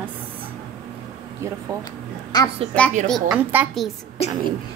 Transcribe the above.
Beautiful. Super beautiful. I'm Tati's. I mean.